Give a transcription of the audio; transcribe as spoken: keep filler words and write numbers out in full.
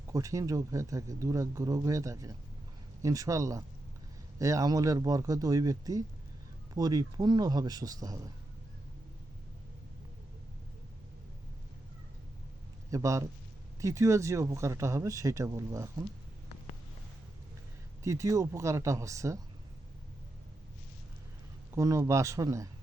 কঠিন রোগ হয়ে থাকে, দুরারোগ্য রোগ হয়ে থাকে, ইনশাআল্লাহ এই আমলের বরকতে ওই ব্যক্তি পরিপূর্ণভাবে সুস্থ হবে। এবার তৃতীয় যে উপকারটা হবে সেটা বলবো এখন। তৃতীয় উপকারটা হচ্ছে, কোনো বাসনে।